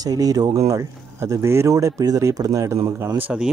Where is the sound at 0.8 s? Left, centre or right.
Right.